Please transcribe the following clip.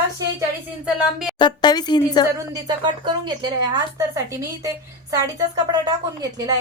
46 inch लांबी, 27 inch रुंदीचा cut करून घेतलेला आहे. अस्तरसाठी मी इथे साडीचाच कपडा टाकून घेतलेला आहे.